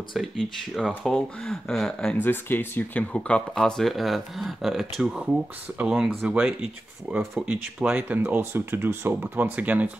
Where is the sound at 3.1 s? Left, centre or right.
Centre.